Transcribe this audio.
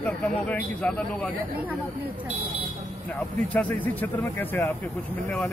कम हो गए हैं कि ज्यादा लोग आ जाओ? नहीं, हम अपनी इच्छा से। अपनी इच्छा से इसी क्षेत्र में कैसे है आपके कुछ मिलने वाले?